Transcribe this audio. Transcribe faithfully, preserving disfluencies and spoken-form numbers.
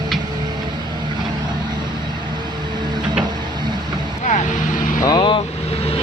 Oh.